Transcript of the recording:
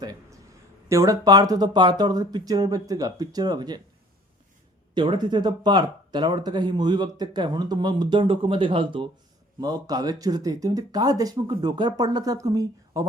आहे. तेवढ्यात पार्थ येतो. पार्थावर पिक्चर बघते का पिक्चर, म्हणजे तेवढं तिथे तो पार्थ, त्याला वाटतं का ही मूवी बघते काय, म्हणून तो मग मुद्दाम डोक्यामध्ये घालतो. मग काव्या चिडते, ते म्हणते, का देशमुख डोक्यावर पडला का तुम्ही? अहो.